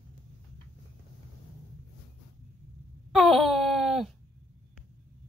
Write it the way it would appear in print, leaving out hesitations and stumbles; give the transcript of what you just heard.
Oh.